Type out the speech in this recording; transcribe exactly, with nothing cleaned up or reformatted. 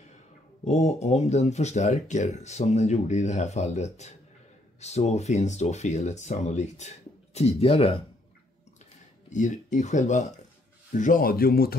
Och om den förstärker, som den gjorde i det här fallet, så finns då felet sannolikt tidigare. I, i själva radiomottagaren.